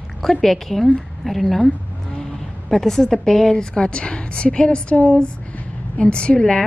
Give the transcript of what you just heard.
Could be a king, I don't know. But this is the bed. It's got two pedestals and two lamps.